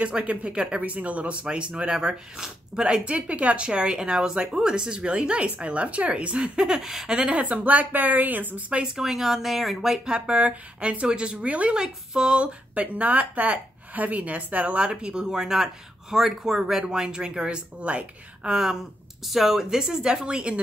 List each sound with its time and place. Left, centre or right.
0.2 s speech: right; by 3.0 s centre
3.1 s speech: right
6.6 s speech: centre
7.1 s speech: right
8.9 s speech: centre
10.0 s speech: right
11.4 s speech: right
11.7 s speech: centre; by 14.8 s right
14.8 s speech: right
18.5 s speech: centre